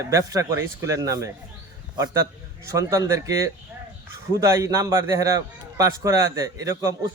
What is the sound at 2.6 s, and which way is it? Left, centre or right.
A man's voice, centre.